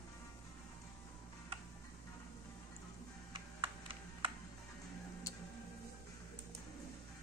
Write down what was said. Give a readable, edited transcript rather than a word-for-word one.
(no speech)